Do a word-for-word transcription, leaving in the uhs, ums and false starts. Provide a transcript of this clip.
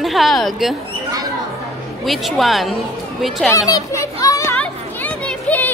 Hug. Which one? Which animal? Guinea pig. I love guinea pig.